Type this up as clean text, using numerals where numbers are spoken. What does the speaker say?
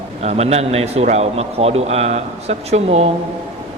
มานั่งในสุเหร่ามาขอดุอาสักชั่วโมง